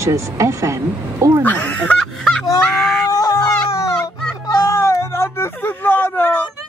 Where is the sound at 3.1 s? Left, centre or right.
Left.